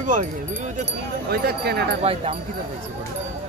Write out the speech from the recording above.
ওইটা কেন এটা? ভাই, দাম কিতা চাইছে?